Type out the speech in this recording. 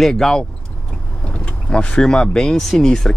Legal. Uma firma bem sinistra.